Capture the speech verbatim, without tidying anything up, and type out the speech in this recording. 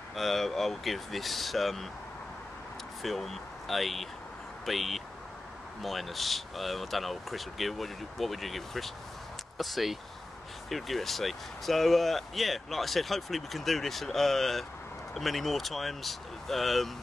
Uh, I will give this um, film a B minus. Uh, I don't know what Chris would give. What would you, what would you give it, Chris? A C. He would give it a C. So, uh, yeah, like I said, hopefully we can do this uh, many more times. Um,